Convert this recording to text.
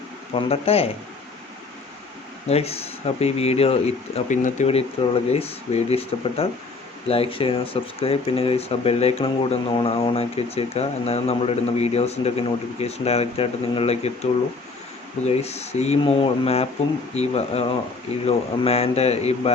പൊന്തട്ടെ guys. അപ്പോൾ ഇന്നത്തെ video ഇത്രയുള്ളൂ ഗൈസ്. വീഡിയോ ഇഷ്ടപ്പെട്ടാൽ like, share, subscribe. പിന്നെ ഗൈസ്, ആ ബെല്ലൈക്കണും കൂടെ ഒന്ന് ഓണാക്കി വെച്ചേക്കുക. എന്നാലും നമ്മളിടുന്ന വീഡിയോസിന്റെ ഒക്കെ നോട്ടിഫിക്കേഷൻ ഡയറക്റ്റായിട്ട് നിങ്ങളിലേക്ക് എത്തുള്ളൂ. അപ്പോൾ ഗൈസ്, ഈ മാപ്പും ഈ മാന്റെ ഈ.